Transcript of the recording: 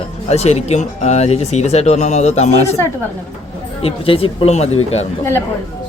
അത് ശരിക്കും ചേച്ചി സീരിയസ് ആയിട്ട് പറഞ്ഞാണോ അതോ തമാശ? സീരിയസ് ആയിട്ട് പറഞ്ഞത്. ചേച്ചി ഇപ്പോഴും മദ്യപിക്കാറുണ്ടോ? വല്ലപ്പോഴും.